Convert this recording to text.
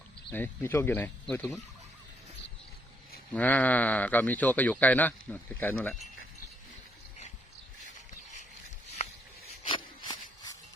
ไหนมีโชคอยู่ไหนเออตรงนู้น ก็มีโชคก็อยู่ไกลนะไกลๆนู่นแหละ